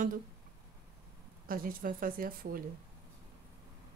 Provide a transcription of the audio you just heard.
A gente vai fazer a folha.